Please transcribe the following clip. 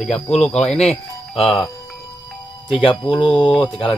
30. Kalau ini 30,